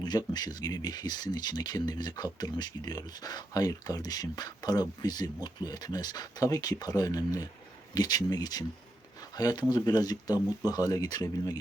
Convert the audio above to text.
Olacakmışız gibi bir hissin içine kendimizi kaptırmış gidiyoruz. Hayır kardeşim, para bizi mutlu etmez. Tabii ki para önemli geçinmek için. Hayatımızı birazcık daha mutlu hale getirebilmek.